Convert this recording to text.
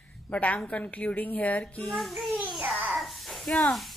But I am concluding here कि क्या?